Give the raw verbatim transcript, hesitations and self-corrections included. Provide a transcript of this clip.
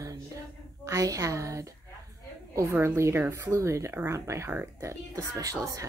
And I had over a liter of fluid around my heart that the specialist had.